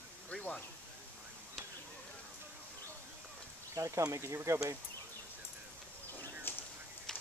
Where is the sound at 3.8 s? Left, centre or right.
Right.